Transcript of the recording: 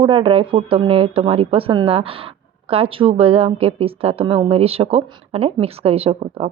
થોડા ડ્રાયફ્રૂટ તમને તમારી પસંદના કાજુ, બદામ કે પિસ્તા તમે ઉમેરી શકો અને મિક્સ કરી શકો. તો.